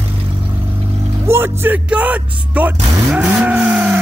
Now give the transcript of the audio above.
What you got, Stuntman?